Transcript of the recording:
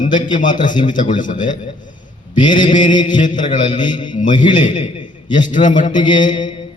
ಒಂದಕ್ಕೆ ಮಾತ್ರ ಸೀಮಿತಗೊಳಿಸದೆ ಬೇರೆ ಬೇರೆ ಕ್ಷೇತ್ರಗಳಲ್ಲಿ ಮಹಿಳೆ ಎಷ್ಟರ ಮಟ್ಟಿಗೆ.